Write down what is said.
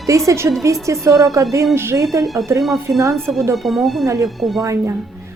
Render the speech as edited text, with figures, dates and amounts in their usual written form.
1241 житель отримав фінансову допомогу на лікування.